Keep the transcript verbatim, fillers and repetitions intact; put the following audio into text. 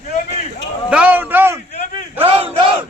Down down down down.